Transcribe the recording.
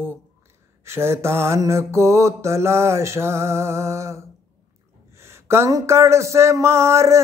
शैतान को तलाशा। कंकड़ से मार।